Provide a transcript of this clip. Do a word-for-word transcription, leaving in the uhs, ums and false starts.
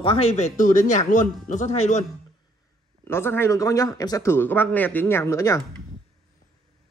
Quá hay về từ đến nhạc luôn, nó rất hay luôn. Nó rất hay luôn các bác nhá. Em sẽ thử các bác nghe tiếng nhạc nữa nhá.